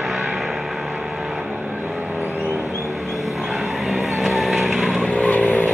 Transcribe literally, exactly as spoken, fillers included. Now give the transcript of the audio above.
(no speech)